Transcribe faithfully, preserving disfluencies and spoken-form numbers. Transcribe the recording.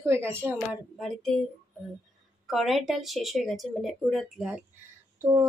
হয়ে গেছে আমার বাড়িতে কড়াইয়ের ডাল শেষ হয়ে গেছে, মানে উড়দ ডাল। তো।